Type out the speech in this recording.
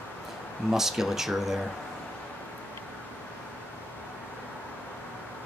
Musculature there.